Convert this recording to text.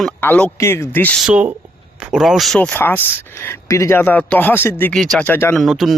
অলৌকিক দৃশ্য, রহস্য ফাঁস, পীরজাদা তহা সিদ্দিকী চাচা যান নতুন।